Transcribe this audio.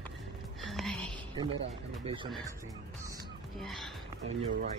Ay. Camera Innovation Exchange. Yeah. On your right.